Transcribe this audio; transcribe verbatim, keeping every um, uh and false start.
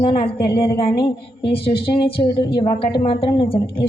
నాకు తెలియదు కానీ ఈ సృష్టిని చూడు, ఈ ఒక్కటి మాత్రం నిజం. ఈ.